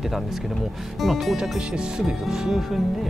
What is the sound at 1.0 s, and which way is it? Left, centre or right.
Speech, centre.